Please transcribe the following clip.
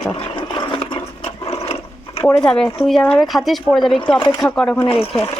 পড়ে যাবে, তুই যেভাবে খাচ্ছিস পড়ে যাবে, একটু অপেক্ষা কর ওখানে রেখে।